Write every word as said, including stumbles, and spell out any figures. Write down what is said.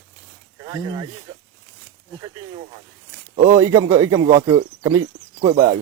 Oh, ikam ko ikam ko aku kami koi ba.